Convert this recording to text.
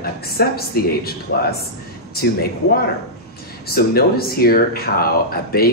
Accepts the H plus to make water. So notice here how a